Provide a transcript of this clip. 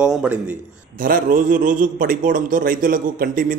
పడింది. ధర రోజు రోజుకు పడిపోవడంతో రైతులకు కంటి మీద.